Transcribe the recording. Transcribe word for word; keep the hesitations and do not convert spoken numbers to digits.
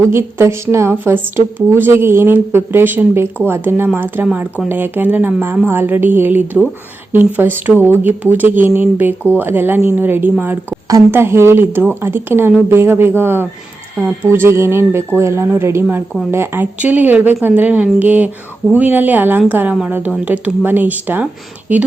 ಹೋಗಿದ ತಕ್ಷಣ ಫಸ್ಟು ಪೂಜೆಗೆ ಏನೇನು ಪ್ರಿಪ್ರೇಷನ್ ಬೇಕು ಅದನ್ನು ಮಾತ್ರ ಮಾಡಿಕೊಂಡೆ. ಯಾಕೆಂದರೆ ನಮ್ಮ ಮ್ಯಾಮ್ ಆಲ್ರೆಡಿ ಹೇಳಿದರು, ನೀನು ಫಸ್ಟು ಹೋಗಿ ಪೂಜೆಗೆ ಏನೇನು ಬೇಕು ಅದೆಲ್ಲ ನೀನು ರೆಡಿ ಮಾಡ್ಕೊ ಅಂತ ಹೇಳಿದರು. ಅದಕ್ಕೆ ನಾನು ಬೇಗ ಬೇಗ ಪೂಜೆಗೆ ಏನೇನು ಬೇಕು ಎಲ್ಲನೂ ರೆಡಿ ಮಾಡಿಕೊಂಡೆ. ಆ್ಯಕ್ಚುಲಿ ಹೇಳಬೇಕಂದ್ರೆ ನನಗೆ ಹೂವಿನಲ್ಲಿ ಅಲಂಕಾರ ಮಾಡೋದು ಅಂದರೆ ತುಂಬಾ ಇಷ್ಟ. ಇದು.